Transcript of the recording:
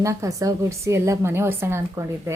ಇನ್ನು ಕಸ ಗುಡಿಸಿ ಎಲ್ಲ ಮನೆ ಒರ್ಸೋಣ ಅಂದ್ಕೊಂಡಿದ್ದೆ.